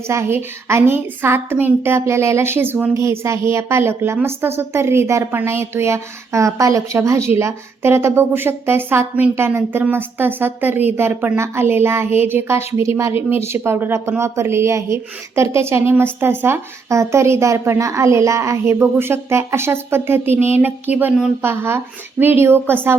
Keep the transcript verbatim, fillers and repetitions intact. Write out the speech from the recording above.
आहे आणि सात मिनटं आपल्याला याला शिजवून घ्यायचं आहे. या पालकला मस्त असं तर्रीदारपणा येतो या पालकच्या भाजीला. तर आता बघू शकताय, सात मिनटानंतर मस्त असा तर्रीदारपणा आलेला आहे. जे काश्मीरी मार मिरची पावडर आपण वापरलेली आहे, तर त्याच्याने मस्त असा तर्रीदारपणा आलेला आहे. बघू शकताय, अशाच पद्धतीने नक्की बनवून पहा. व्हिडिओ कसा.